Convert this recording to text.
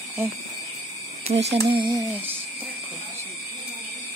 Wes sana, wes.